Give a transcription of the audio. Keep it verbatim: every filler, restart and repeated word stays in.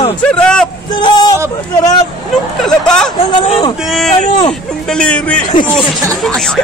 Sarap! Sarap! Sarap! Nung talaba? Ng ano? Hindi! Ano? Nung daliri ko.